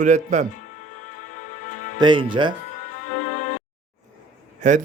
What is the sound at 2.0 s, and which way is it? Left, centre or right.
Speech, centre.